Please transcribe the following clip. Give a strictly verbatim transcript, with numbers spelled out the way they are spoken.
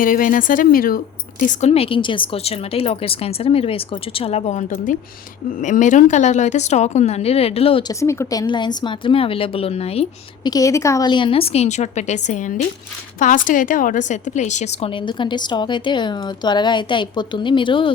మీరు ఏవైనా సరే మీరు తీసుకుని మేకింగ్ చేసుకోవచ్చు అనమాట. ఈ లాకెట్స్కైనా సరే మీరు వేసుకోవచ్చు, చాలా బాగుంటుంది. మెరూన్ కలర్లో అయితే స్టాక్ ఉందండి. రెడ్లో వచ్చేసి మీకు టెన్ లైన్స్ మాత్రమే అవైలబుల్ ఉన్నాయి. మీకు ఏది కావాలి అన్నా స్క్రీన్ షాట్ పెట్టేసేయండి. ఫాస్ట్గా అయితే ఆర్డర్స్ అయితే ప్లేస్ చేసుకోండి, ఎందుకంటే స్టాక్ అయితే త్వరగా అయితే అయిపోతుంది. మీరు.